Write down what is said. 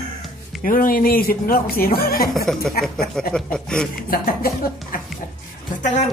Yun ang iniisip nila kung sino. Sa tagal. Sa tagal.